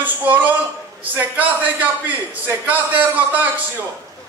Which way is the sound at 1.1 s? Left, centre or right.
Right.